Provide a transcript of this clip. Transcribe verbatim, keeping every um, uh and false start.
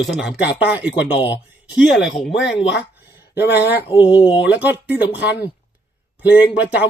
สนามกาตาร์เอกวาดอร์เหี้ยอะไรของแม่งวะใช่ไหมฮะ โอ้โห แล้วก็ที่สำคัญ เพลงประจำ